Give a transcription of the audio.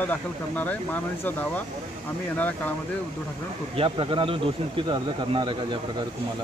दाखल करणार आहे. मानहानीचा दावा आम्ही येणाऱ्या काळामध्ये उद्धव ठाकरे करू. या प्रकरणातून दोषमुक्तीचा अर्ज करणार आहे का, ज्या प्रकारे तुम्हाला?